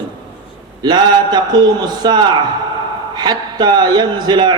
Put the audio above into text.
লা তাকুমুস সাআহ হাত্তা ইয়ানজিলা।